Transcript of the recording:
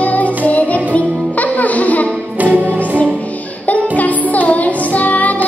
În casă, în stradă.